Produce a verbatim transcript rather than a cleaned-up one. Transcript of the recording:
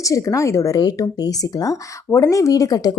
பிடிச்சிருக்குன்னா இதோட ரேட்டும் பேசிக்கலாம். உடனே வீடு கட்ட.